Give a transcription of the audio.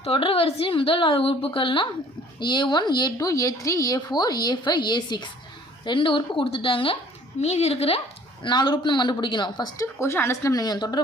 தொடர் வரிசையின் முதல் ஆறு உறுப்புகள்னால் a1, a2, a3, a4, a5, a6. ரெண்டு உறுப்பு கொடுத்துட்டாங்க. மீதி இருக்கிற நாலு உறுப்பு நம்ம கண்டுபிடிக்கணும். First question understand பண்ணிக்கணும். தொடர்.